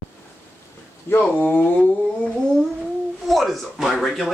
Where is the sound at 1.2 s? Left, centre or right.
Left.